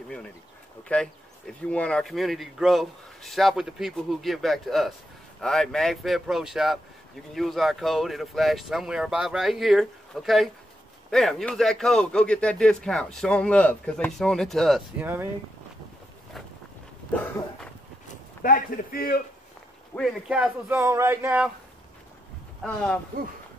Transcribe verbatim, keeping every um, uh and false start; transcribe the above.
Community, okay? If you want our community to grow, shop with the people who give back to us. All right, MagFed Pro Shop. You can use our code. It'll flash somewhere about right here, okay? Bam, use that code. Go get that discount. Show them love, because they showing it to us. You know what I mean? Back to the field. We're in the castle zone right now. Um, whew.